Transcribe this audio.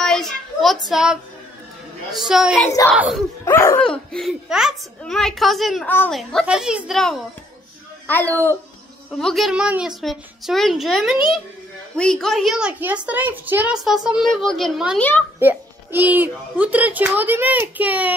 Guys, what's up? So, Hello! That's my cousin Alan. Кажи здраво. Hello. Во Германија сме. So we're in Germany. We got here like yesterday. Вчера стасавме во Германија. Yeah. И утре ќе одиме, ќе